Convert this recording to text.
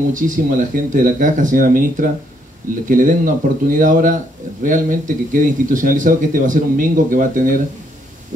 Muchísimo a la gente de la Caja, señora ministra, que le den una oportunidad ahora realmente que quede institucionalizado, que este va a ser un bingo que va a tener.